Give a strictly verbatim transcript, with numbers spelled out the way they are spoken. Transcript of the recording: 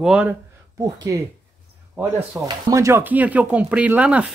Agora, porque, olha só, a mandioquinha que eu comprei lá na